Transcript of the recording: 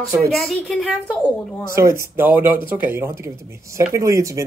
So Daddy can have the old one. So it's, no, it's okay. You don't have to give it to me. Technically, it's vintage.